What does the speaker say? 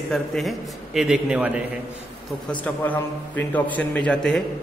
करते हैं ये देखने वाले हैं। तो first of all हम प्रिंट ऑप्शन में जाते हैं।